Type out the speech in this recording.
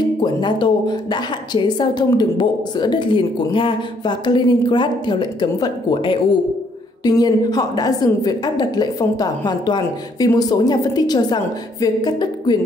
Của NATO đã hạn chế giao thông đường bộ giữa đất liền của Nga và Kaliningrad theo lệnh cấm vận của EU. Tuy nhiên, họ đã dừng việc áp đặt lệnh phong tỏa hoàn toàn vì một số nhà phân tích cho rằng việc cắt đứt quyền.